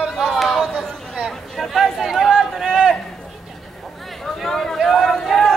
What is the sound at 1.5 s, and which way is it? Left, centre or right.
Chatter, centre.